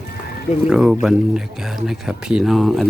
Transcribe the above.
ดูบรรยากาศนะครับพี่น้องอัน